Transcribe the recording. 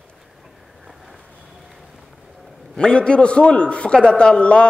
মাইয়ুতি রাসূল ফাকাদ আতা আল্লাহ।